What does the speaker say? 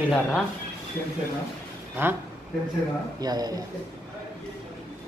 Pilar, ha? Same, same, huh? Ha? Same, same, huh? Yeah.